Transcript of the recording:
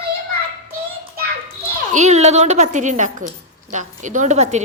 ഈ ഉള്ളതുകൊണ്ട് പത്തിരി ഉണ്ടാക്ക്. ഇതാ ഇതുകൊണ്ട് പത്തിരി.